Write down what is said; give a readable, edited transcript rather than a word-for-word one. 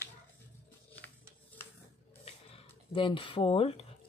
Then fold.